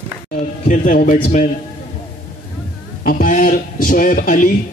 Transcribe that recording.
खेलते हो batsman. Umpire Shoaib Ali.